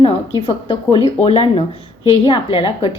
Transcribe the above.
की फक्त खोली ओलांडणं हेही आपल्याला कठीण.